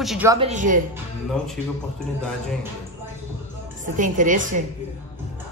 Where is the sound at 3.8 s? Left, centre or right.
Centre.